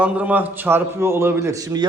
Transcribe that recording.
Havalandırma çarpıyor olabilir. Şimdi.